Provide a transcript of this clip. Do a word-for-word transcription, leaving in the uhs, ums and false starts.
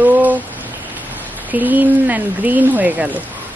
Clean and green হয়ে গেল।